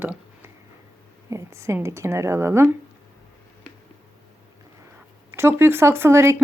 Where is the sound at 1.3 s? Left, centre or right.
Right.